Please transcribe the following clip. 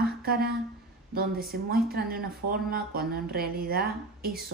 Máscara donde se muestran de una forma cuando en realidad es